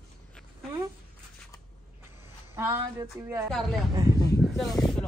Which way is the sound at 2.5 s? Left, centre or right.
Centre.